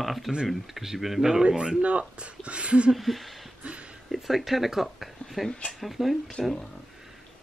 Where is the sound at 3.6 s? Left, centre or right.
Right.